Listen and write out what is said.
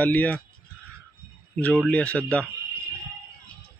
लिया, जोड़ लिया सद्दा।